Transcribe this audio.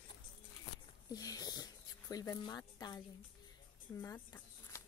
E, tipo, ele vai me matar, gente. Me matar.